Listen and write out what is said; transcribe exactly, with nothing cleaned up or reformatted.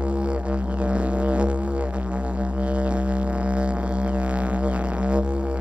(no speech)